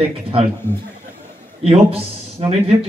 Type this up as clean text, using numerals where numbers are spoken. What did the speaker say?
Bedeckt halten. Ich hab's noch nicht wirklich.